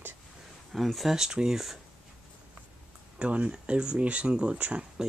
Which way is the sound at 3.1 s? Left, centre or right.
Right.